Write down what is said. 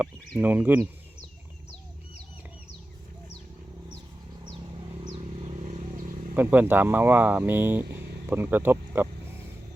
นูนขึ้น เพื่อนๆถามมาว่ามีผลกระทบกับ